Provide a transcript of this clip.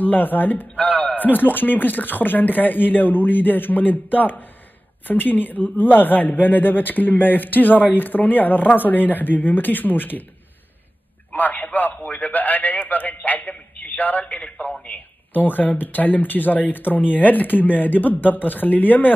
الله غالب. في نفس الوقت ما يمكنش لك تخرج، عندك عائلة والوليدات ومالين الدار، فهمتيني؟ الله غالب. أنا دابا تكلم معايا في التجارة الإلكترونية على الراس والعين حبيبي، ما كاينش مشكل. مرحبا أخويا، دابا انايا باغي نتعلم التجارة الإلكترونية. donc أنا بتعلم التجارة الإلكترونية، هاد الكلمة هادي بالضبط غتخلي ليا.